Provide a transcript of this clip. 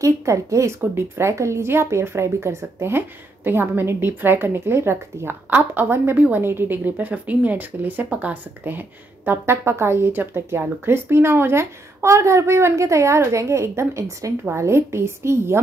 एक करके इसको डीप फ्राई कर लीजिए। आप एयर फ्राई भी कर सकते हैं। तो यहाँ पे मैंने डीप फ्राई करने के लिए रख दिया। आप अवन में भी 180 डिग्री पे 15 मिनट्स के लिए इसे पका सकते हैं। तब तक पकाइए जब तक कि आलू क्रिस्पी ना हो जाए और घर पे ही बन के तैयार हो जाएंगे एकदम इंस्टेंट वाले टेस्टी।